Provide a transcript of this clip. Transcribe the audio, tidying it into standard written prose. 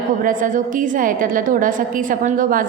खोबऱ्याचा जो किस आहे त्यातला थोडासा किस आपण जो बाजू.